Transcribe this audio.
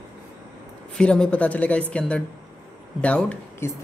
फिर हमें पता चलेगा इसके अंदर डायोड किस।